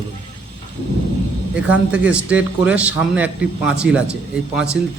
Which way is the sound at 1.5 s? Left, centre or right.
Centre.